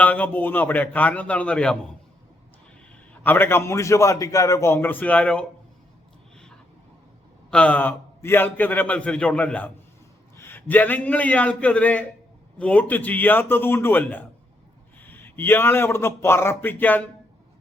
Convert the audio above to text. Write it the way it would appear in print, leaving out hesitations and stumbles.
ഉണ്ടാകാൻ പോകുന്ന അവിടെ. കാരണം എന്താണെന്ന് അറിയാമോ? അവിടെ കമ്മ്യൂണിസ്റ്റ് പാർട്ടിക്കാരോ കോൺഗ്രസ്സുകാരോ ഇയാൾക്കെതിരെ മത്സരിച്ചോണ്ടല്ല, ജനങ്ങൾ ഇയാൾക്കെതിരെ വോട്ട് ചെയ്യാത്തത് കൊണ്ടുമല്ല, ഇയാളെ അവിടുന്ന് പറപ്പിക്കാൻ.